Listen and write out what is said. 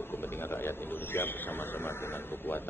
Kepentingan rakyat Indonesia bersama-sama dengan kekuatan.